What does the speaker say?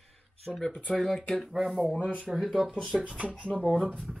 Som jeg betaler i gæld hver måned. Jeg skal helt op på 6.000 om måneden.